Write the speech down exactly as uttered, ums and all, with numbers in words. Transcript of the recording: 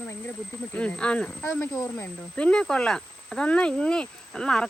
ഭയങ്കര ബുദ്ധിമുട്ടില്ല? ആന്ന്. അത് അമ്മയ്ക്ക് ഓർമ്മയുണ്ടോ? പിന്നെ കൊള്ളാം, അതൊന്നും ഇനി മറ.